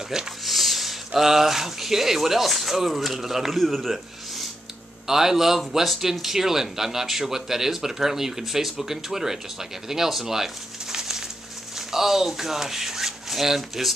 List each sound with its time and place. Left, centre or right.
0.1 s a man's voice: centre